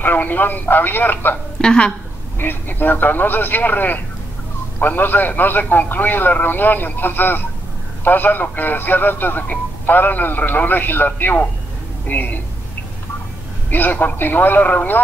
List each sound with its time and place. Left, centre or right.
0.0 s a man's voice: left
1.6 s speech: centre
2.3 s a man's voice: left
13.7 s a man's voice: left